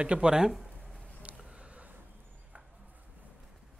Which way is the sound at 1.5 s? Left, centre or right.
Right.